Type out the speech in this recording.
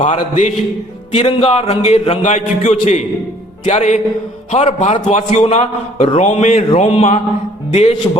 ભારત દેશ તિરંગા રંગે રંગાઈ ચૂક્યો છે, ત્યારે હર ભારતવાસીઓના રોમે રોમમાં દેશ.